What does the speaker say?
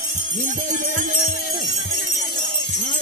Nyimbai boye.